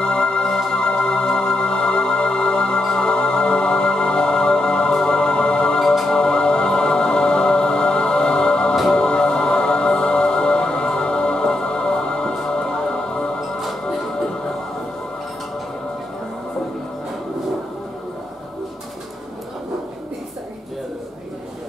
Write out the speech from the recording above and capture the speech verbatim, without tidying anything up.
(no speech)